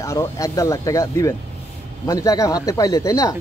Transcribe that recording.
আরো 1-1.5 লাখ টাকা দিবেন, মানে টাকা হাতে পাইলে, তাই না?